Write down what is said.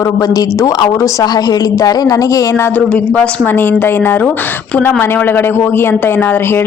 ಬಂದಿದ್ದು, ಅವರು ಸಹ ಹೇಳಿದ್ದಾರೆ, ನನಗೆ ಏನಾದರೂ ಬಿಗ್ ಬಾಸ್ ಮನೆಯಿಂದ ಏನಾದ್ರು ಪುನಃ ಮನೆ ಒಳಗಡೆ ಹೋಗಿ ಅಂತ ಏನಾದರೂ.